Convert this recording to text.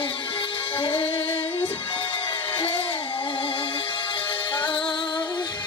Yeah. Oh.